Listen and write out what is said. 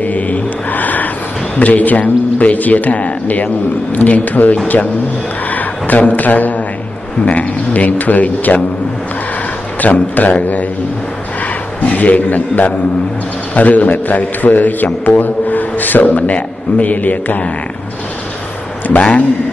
ព្រះចឹងព្រះជាថានាងធ្វើអញ្ចឹងត្រឹមត្រូវហើយណានាងធ្វើអញ្ចឹងត្រឹមត្រូវហើយយើងនឹងដឹងរឿងដែលត្រូវធ្វើចំពោះសុមនៈមាលាកាបាន។